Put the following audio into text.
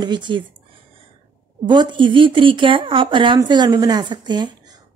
बहुत इजी तरीका है, आप आराम से घर में बना सकते हैं।